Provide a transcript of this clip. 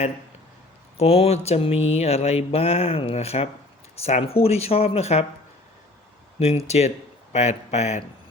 8 ก็จะมีอะไรบ้างนะครับ 3 คู่ที่ชอบนะครับ 17 88